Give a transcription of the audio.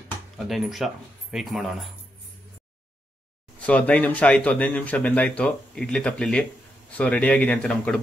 15 ನಿಮಿಷ ವೆಯ್ಟ್ ಮಾಡೋಣ. ಸೊ 15 ನಿಮಿಷ ಆಯಿತು, 15 ನಿಮಿಷ ಬೆಂದಾಯಿತು ಇಡ್ಲಿ ತಪ್ಪಲಿಲಿ. ಸೊ ರೆಡಿಯಾಗಿದೆ ಅಂತ ನಮ್ಮ ಕಡುಬು.